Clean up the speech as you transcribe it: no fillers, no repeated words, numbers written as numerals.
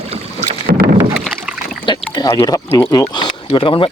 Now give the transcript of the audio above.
เอ๊ะเอาอยู่นะครับอยู่นะครับเพื่อน